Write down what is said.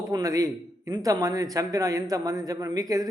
ఉన్నది. ఇంతమందిని చంపినా, ఎంతమందిని చంపినా మీకు.